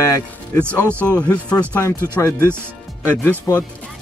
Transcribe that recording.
It's also his first time to try this at this spot.